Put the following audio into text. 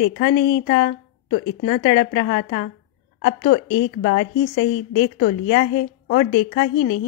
देखा नहीं था तो इतना तड़प रहा था, अब तो एक बार ही सही देख तो लिया है और देखा ही नहीं।